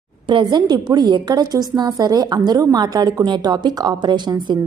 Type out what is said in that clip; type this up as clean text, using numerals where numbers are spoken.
Present ఇప్పుడు ఎక్కడ చూసినా సరే అందరూ మాట్లాడుకునే టాపిక్ ఆపరేషన్ సింధూర్.